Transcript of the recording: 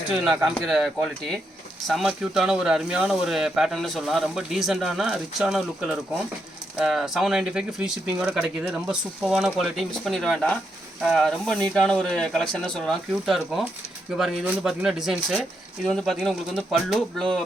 Next நான் காமிக்கிற quality செம்ம க்யூட்டான ஒரு அருமையான ஒரு பேட்டர்ன்னு சொல்லலாம். ரொம்ப டீசெண்டான ரிச்சான லுக்கில் இருக்கும். 795க்கு ஃப்ரீ ஷிப்பிங்கோட கிடைக்கிது. ரொம்ப சூப்பரான குவாலிட்டி, மிஸ் பண்ணிட வேண்டாம். ரொம்ப நீட்டான ஒரு கலெக்ஷன்னு சொல்லலாம். க்யூட்டாக இருக்கும். இங்கே பாருங்கள், இது வந்து பார்த்தீங்கன்னா டிசைன்ஸு. இது வந்து பார்த்தீங்கன்னா உங்களுக்கு வந்து பல்லு.